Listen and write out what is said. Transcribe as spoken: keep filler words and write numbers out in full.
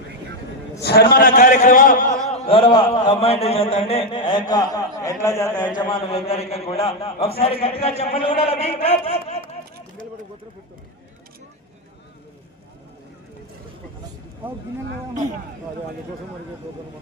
సన్మాన కార్యక్రమం గౌరవ కమాండ్ చేత అండి, ఆ యొక్క ఎడ్ల జాత యజమానులందరికీ కూడా ఒకసారి గట్టిగా చెప్పండి కూడా.